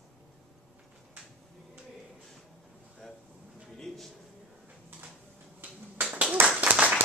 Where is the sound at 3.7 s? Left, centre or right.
Centre.